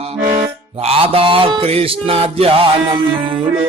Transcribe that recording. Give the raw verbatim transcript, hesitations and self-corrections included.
Radhakrishna ధ్యానములు.